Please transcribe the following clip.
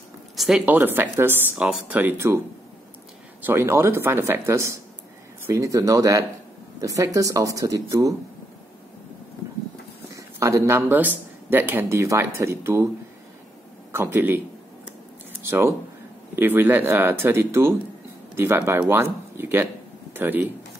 State all the factors of 32. So in order to find the factors, we need to know that the factors of 32 are the numbers that can divide 32 completely. So if we let 32 divide by 1, you get 32.